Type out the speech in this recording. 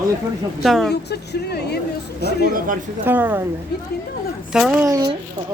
Tamam. Yoksa çürüyor, yemiyorsun, çürüyor. Tamam anne. Bittiğinde alırız. Tamam anne.